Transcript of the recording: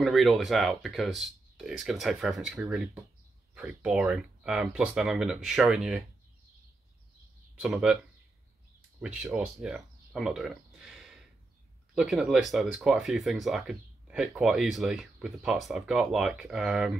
I'm going to read all this out because it's going to take forever and it's going to be really pretty boring. Plus then I'm going to be showing you some of it, which also, yeah, I'm not doing it. Looking at the list though, there's quite a few things that I could hit quite easily with the parts that I've got, like